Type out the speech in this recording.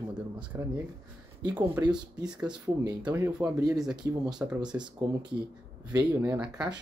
Modelo Máscara Negra. E comprei os Piscas Fumê. Então eu vou abrir eles aqui, vou mostrar pra vocês como que veio, né, na caixa.